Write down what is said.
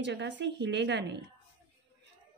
जगह से हिलेगा नहीं।